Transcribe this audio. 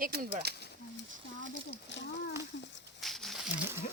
एक मिनिट बाळा.